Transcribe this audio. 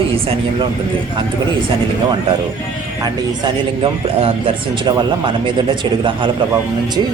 ఈశాన్యంలో ఉంటుంది, అందుకని ఈశాన్యలింగం అంటారు. అండ్ ఈశాన్యలింగం దర్శించడం వల్ల మన మీద ఉండే చెడు గ్రహాల ప్రభావం నుంచి